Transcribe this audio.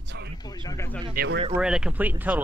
Yeah, we're at a complete and total.